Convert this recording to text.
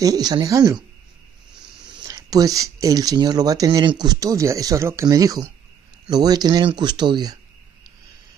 Es Alejandro. Pues el Señor lo va a tener en custodia, eso es lo que me dijo. Lo voy a tener en custodia.